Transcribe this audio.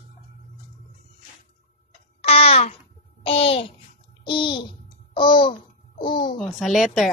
A, E, I, O, U. O, sa letter.